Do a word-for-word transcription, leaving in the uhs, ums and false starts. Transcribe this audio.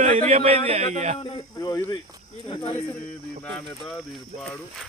ఇరిగిపోయింది అయ్యా. ఇగో ఇది ఇది ఇది నాణ్యత, ఇది పాడు.